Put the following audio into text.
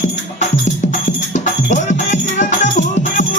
பொறுமை சிறந்த பூமி.